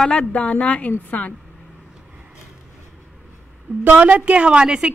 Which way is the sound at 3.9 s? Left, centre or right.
Right.